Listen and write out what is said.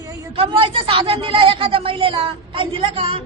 कमवायचं साधन दिलं एखाद्या महिलेला? काही दिलं का?